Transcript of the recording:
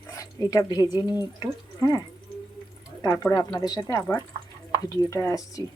এটা ভেজে নিই একটু, হ্যাঁ, তারপরে আপনাদের সাথে আবার ভিডিওটায় আসছি।